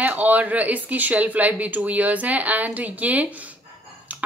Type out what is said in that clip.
और इसकी shelf life भी 2 इयर्स है। एंड ये